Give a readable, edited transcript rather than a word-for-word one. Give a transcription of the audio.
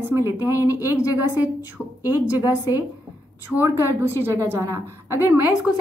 में लेते हैं, यानी एक जगह से छोड़कर दूसरी जगह जाना। अगर मैं इसको